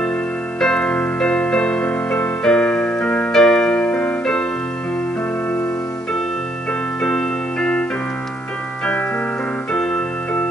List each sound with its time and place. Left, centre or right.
0.6 s music: centre
2.4 s keyboard: centre
7.0 s music: centre
9.7 s keyboard: centre